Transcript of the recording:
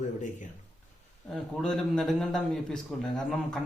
എവിടേക്കാണ്? കൂടുതലും നെടുങ്കണ്ടം UP സ്കൂളിലാണ്. കാരണം.